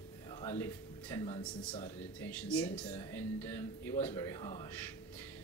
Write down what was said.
I lived 10 months inside a detention center, and it was very harsh.